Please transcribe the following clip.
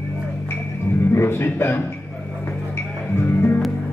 Rosita.